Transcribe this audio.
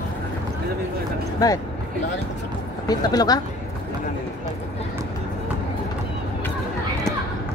Bakit? Tapilok ka?